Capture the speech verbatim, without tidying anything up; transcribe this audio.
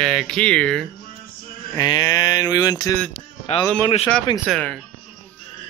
Back here, and we went to the Ala Moana Shopping Center.